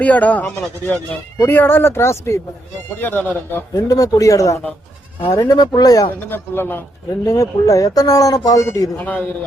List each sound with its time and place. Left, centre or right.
0.0 s speech: left
3.0 s speech: left
3.8 s speech: left
5.3 s speech: left
6.1 s speech: left
7.3 s speech: left
9.0 s speech: left